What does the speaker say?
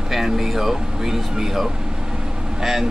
Japan, Miho. Greetings, Miho. And